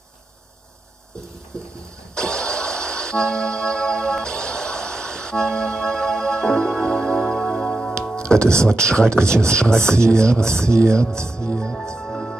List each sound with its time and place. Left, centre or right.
2.1 s music: centre
7.9 s speech: centre
11.3 s music: centre
12.1 s music: centre